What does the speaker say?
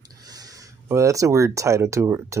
Well, that's a weird title to